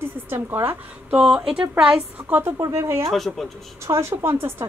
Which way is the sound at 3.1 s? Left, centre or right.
Centre.